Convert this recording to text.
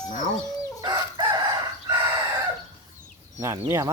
หนาว นั่นเมียมา